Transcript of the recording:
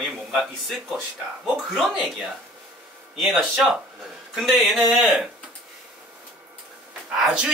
뭔가 있을 것이다. 뭐 그런 얘기야. 이해가시죠? 네. 근데 얘는 아주